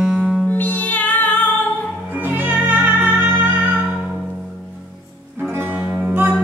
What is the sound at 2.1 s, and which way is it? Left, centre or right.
Music, right.